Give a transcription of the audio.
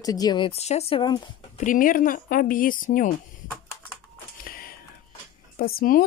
Это делается. Сейчас я вам примерно объясню. Посмотрим.